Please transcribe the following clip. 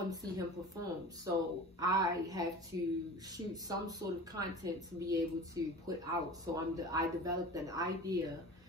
Come see him perform. So I have to shoot some sort of content to be able to put out. So I developed an idea.